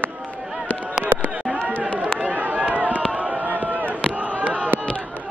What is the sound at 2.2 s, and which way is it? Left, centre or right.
Run, right.